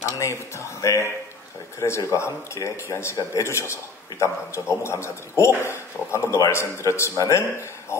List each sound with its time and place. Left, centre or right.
0.2 s a man's voice: left
7.9 s hoot: left